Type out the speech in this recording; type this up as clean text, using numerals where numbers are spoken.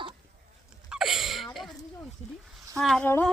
ആരോടാ?